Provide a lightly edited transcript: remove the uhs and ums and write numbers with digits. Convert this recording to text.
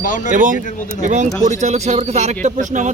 এবং পরিচালক সাহেবের কাছে আরেকটা প্রশ্ন আমার।